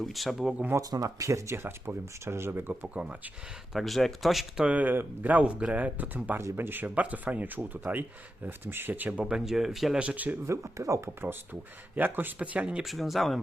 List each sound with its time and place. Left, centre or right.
0.0 s speech: centre
0.8 s speech: right
1.5 s speech: right
2.8 s speech: centre
3.7 s speech: centre
4.6 s speech: right; by 10.0 s centre
10.0 s speech: centre
10.4 s speech: right
11.9 s speech: right
12.8 s speech: centre